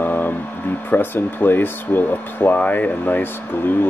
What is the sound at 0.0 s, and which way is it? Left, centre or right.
Speech, left.